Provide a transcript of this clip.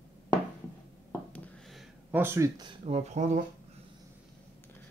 Ensuite, on va prendre